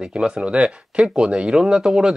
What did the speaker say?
できますので、結構ね、いろんなところで。